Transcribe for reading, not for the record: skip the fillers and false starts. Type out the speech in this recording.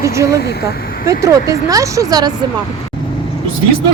До чоловіка. Петро, ти знаєш, що зараз зима? Звісно.